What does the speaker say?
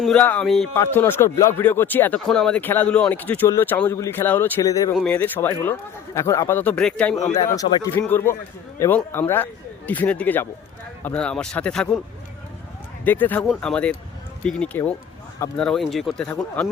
বন্ধুরা, আমি Partha Naskar blog video করছি। এতক্ষণ আমাদের খেলাধুলো অনেক কিছু চললো, চামচগুলি খেলা হলো ছেলেদের এবং মেয়েদের সবাই হলো। এখন আপাতত ব্রেক টাইম, আমরা এখন সবাই টিফিন করব এবং আমরা টিফিনের দিকে যাব। আপনারা আমার সাথে থাকুন, দেখতে থাকুন আমাদের পিকনিক এবং আপনারাও এনজয় করতে থাকুন। আমি।